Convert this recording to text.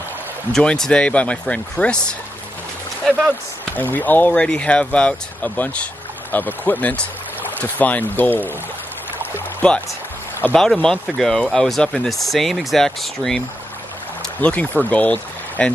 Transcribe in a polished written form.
I'm joined today by my friend Chris. Hey folks! And we already have out a bunch of equipment to find gold. But about a month ago, I was up in this same exact stream looking for gold, and